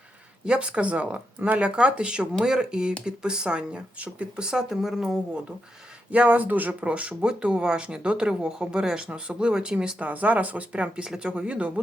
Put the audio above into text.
Я б сказала, налякати, щоб мир і підписання, щоб підписати мирну угоду. Я вас дуже прошу, будьте уважні до тривог, обережно, особливо ті міста. Зараз, ось прямо після цього відео, буду.